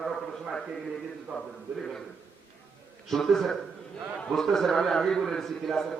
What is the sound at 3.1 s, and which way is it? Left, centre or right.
A man's voice, centre.